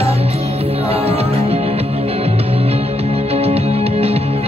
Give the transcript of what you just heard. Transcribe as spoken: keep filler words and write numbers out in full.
Looking for.